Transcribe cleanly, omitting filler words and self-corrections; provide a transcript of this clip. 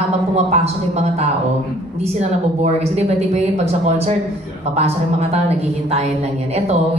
Habang pumapasok yung mga tao, hindi sila nabobore. Kasi di ba pag sa concert, papasok yung mga tao, naghihintayan lang yan. Ito,